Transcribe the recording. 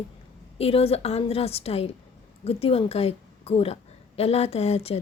ఈరోజు ఆంధ్ర స్టైల్ గుత్తి వంకాయ కూర ఎలా తయారు చేద్దాం.